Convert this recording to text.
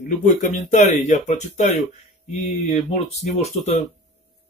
Любой комментарий я прочитаю и, может, с него что-то.